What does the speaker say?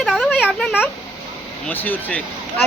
দাদা ভাই, আপনার নাম? মশিউর শেখ।